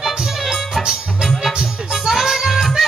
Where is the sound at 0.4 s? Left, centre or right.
Centre.